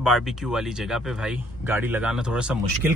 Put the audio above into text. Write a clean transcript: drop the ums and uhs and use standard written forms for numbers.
Barbecue वाली जगह पे भाई गाड़ी लगाना थोड़ा सा मुश्किल।